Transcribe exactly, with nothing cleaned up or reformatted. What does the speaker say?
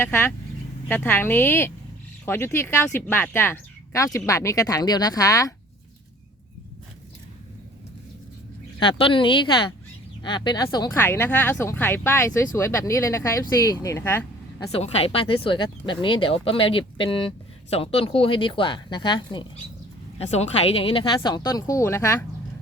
นะคะ กระถางนี้ ขออยู่ที่ เก้าสิบ บาทจ้ะ เก้าสิบ บาทมีกระถางเดียวนะคะ ค่ะต้นนี้ค่ะ อ่าเป็นอสงไขยนะคะ อสงไขยป้ายสวยๆแบบนี้เลยนะคะ FC นี่นะคะ อสงไขยป้ายสวยๆก็แบบนี้เดี๋ยวป้าแมวหยิบเป็นสองต้นคู่ให้ดีกว่านะคะนี่ อสงไขยอย่างนี้นะคะสองต้นคู่นะคะ